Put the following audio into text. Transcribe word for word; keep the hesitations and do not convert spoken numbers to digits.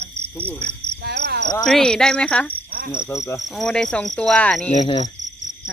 นี่ได้ไหมคะ เนี่ยเขาก็ โอ้ได้สองตัวนี่ นี่